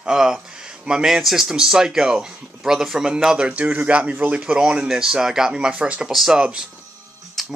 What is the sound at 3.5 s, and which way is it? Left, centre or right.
Speech, right.